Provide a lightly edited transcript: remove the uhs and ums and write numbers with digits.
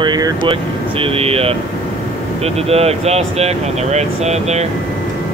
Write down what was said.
Right here quick, you can see the exhaust deck on the right side there.